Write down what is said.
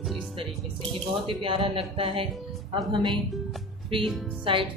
इस तरीके से ये बहुत ही प्यारा लगता है। अब हमें 3 साइड।